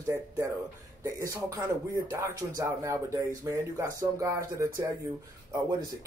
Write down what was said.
That it's all kind of weird doctrines out nowadays, man. You got some guys that'll tell you, what is it?